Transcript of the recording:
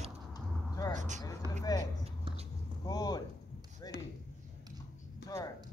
Turn. Ready to the fence. Good. Ready. Turn.